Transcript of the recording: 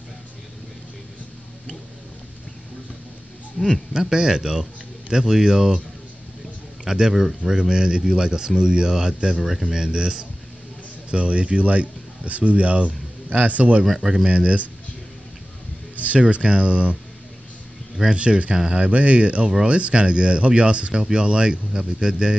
Not bad though. Definitely though, I definitely recommend if you like a smoothie though, I definitely recommend this. So if you like a smoothie, I somewhat recommend this. Sugar's kind of, grams of sugar's kind of high, but hey, overall it's kind of good. Hope y'all subscribe. Hope y'all like. Hope you have a good day.